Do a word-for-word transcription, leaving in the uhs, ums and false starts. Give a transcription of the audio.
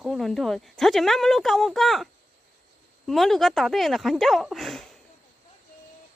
Cô lần rồi sao chỉ mang mà lúc cậu có mà lúc có tỏ tiền là khán cháu.